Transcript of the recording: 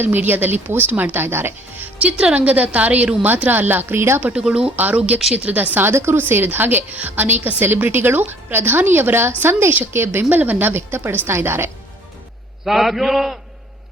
ಮೀಡಿಯಾದಲ್ಲಿ ಪೋಸ್ಟ್ ಮಾಡ್ತಾ ಇದ್ದಾರೆ. ಚಿತ್ರರಂಗದ ತಾರೆಯರು ಮಾತ್ರ ಅಲ್ಲ, ಕ್ರೀಡಾಪಟುಗಳು, ಆರೋಗ್ಯ ಕ್ಷೇತ್ರದ ಸಾಧಕರು ಸೇರಿದ ಹಾಗೆ ಅನೇಕ ಸೆಲೆಬ್ರಿಟಿಗಳು ಪ್ರಧಾನಿಯವರ ಸಂದೇಶಕ್ಕೆ ಬೆಂಬಲವನ್ನ ವ್ಯಕ್ತಪಡಿಸ್ತಾ ಇದ್ದಾರೆ. साथियों।